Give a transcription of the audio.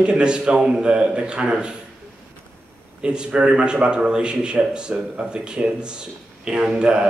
In this film, the kind of, it's very much about the relationships of the kids, and